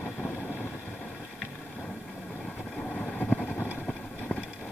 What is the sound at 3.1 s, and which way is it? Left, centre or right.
Vehicle, left.